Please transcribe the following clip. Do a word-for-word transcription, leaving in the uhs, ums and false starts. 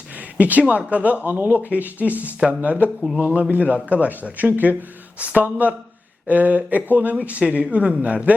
İki markada analog H D sistemlerde kullanılabilir arkadaşlar. Çünkü standart e, ekonomik seri ürünlerde.